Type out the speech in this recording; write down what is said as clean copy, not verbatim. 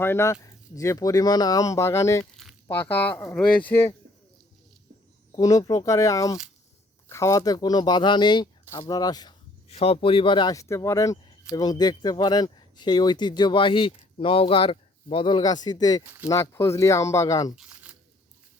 হয় না। যে পরিমাণ আম বাগানে পাকা রয়েছে, কোনো প্রকারে আম খাওয়াতে কোনো বাধা নেই। আপনারা সপরিবারে আসতে পারেন এবং দেখতে পারেন সেই ঐতিহ্যবাহী নওগাঁর বদলগাছিতে নাগফজলি আমবাগান।